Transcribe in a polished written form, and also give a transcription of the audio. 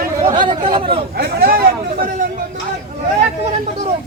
এক নম্বরে লাইন বন্ধ।